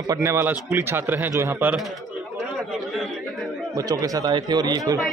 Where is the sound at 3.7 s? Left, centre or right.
Right.